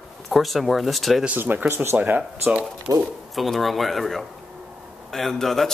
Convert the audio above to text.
Of course, I'm wearing this today. This is my Christmas light hat. So, whoa, filming the wrong way. There we go. And that's